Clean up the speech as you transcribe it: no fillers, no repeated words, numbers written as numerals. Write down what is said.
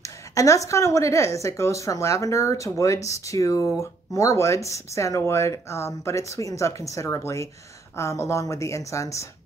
And that's kind of what it is. It goes from lavender to woods to more woods, sandalwood, but it sweetens up considerably along with the incense.